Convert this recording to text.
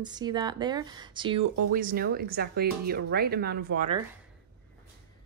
See that there? So you always know exactly the right amount of water.